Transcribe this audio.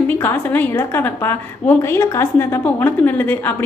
நம்பி காசெல்லாம் இழக்காதப்பா, உன் கையில் காசு இருந்தா தான்ப்பா உனக்கு நல்லது அப்படி.